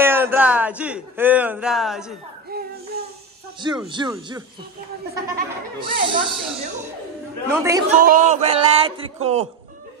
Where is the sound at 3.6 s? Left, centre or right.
Centre.